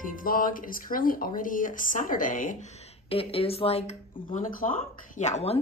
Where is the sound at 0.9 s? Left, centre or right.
Left.